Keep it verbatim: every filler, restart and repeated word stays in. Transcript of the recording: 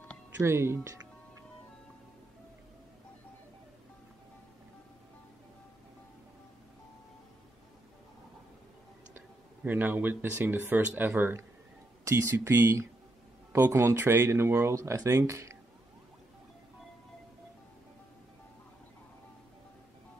Trade. We're now witnessing the first ever T C P Pokemon trade in the world, I think.